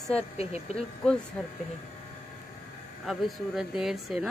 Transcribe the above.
Sir पे है, बिल्कुल सर पे है। अभी सूरज देर से ना।